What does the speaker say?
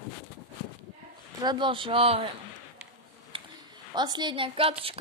Продолжаем. Последняя каточка.